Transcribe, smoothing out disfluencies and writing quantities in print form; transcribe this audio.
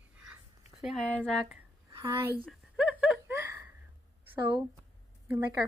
Say hi, Isaac. Hi. So, you like our